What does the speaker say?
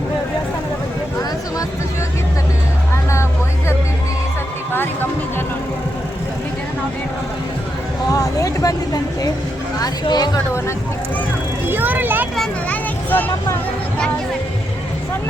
ದೇವಸ್ಥಾನದ ಬಗ್ಗೆ? ಮನಸ್ಸು ಮಸ್ತ್ ಶೋಕಿತ್ತನೆ ಅಣ್ಣ. ಪೊಯ್ ಸರ್ತಿ ಈ ಸರ್ತಿ ಬಾರಿ ಕಮ್ಮಿ ಜನ ಉಂಟು. ಕಮ್ಮಿ ಜನ, ನಾವು ಲೇಟ್. ಲೇಟ್ ಬಂದಿದ್ದಂತೆ. ಬಾರಿ ಬೇಗ ಒನಸ್ತಿ. ಇವರು ಲೇಟ್ ಬಂದಲ್ಲ. ಸೊ ನಮ್ಮ ಸಣ್ಣ.